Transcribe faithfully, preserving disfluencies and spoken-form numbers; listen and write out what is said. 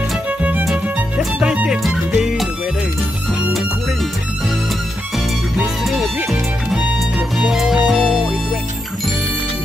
That's nice that today the weather is so cooling. It's drizzling a bit and the floor is wet.